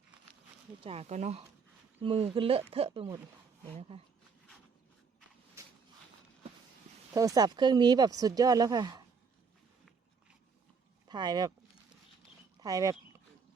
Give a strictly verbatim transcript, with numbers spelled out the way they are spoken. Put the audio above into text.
พี่จ๋าก็เนาะ มือก็เลอะเทอะไปหมดเดี๋ยวนะคะ โทรศัพท์เครื่องนี้แบบสุดยอดแล้วค่ะ ถ่ายแบบ ถ่ายแบบ